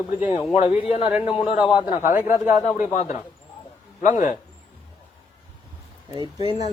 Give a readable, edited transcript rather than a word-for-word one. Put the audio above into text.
இப்படி செய்யுங்க. உங்களோட வீடியோ நான் 2-3 தடவை பார்த்தேன். கதைக்கிறதுக்காக தான் அப்படி பார்த்தேன். விளங்குது. இப்போ என்ன?